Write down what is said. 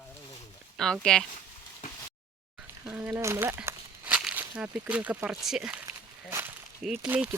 Okay, അങ്ങനെ നമ്മൾ കാപ്പിക്കുരുവൊക്കെ പറിച്ച് വീട്ടിലേക്ക്.